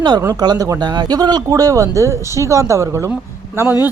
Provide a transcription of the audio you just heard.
அவர்களும் கலந்து கொண்டாங்க. இவர்கள் கூட வந்து ஸ்ரீகாந்த் அவர்களும் நம்ம.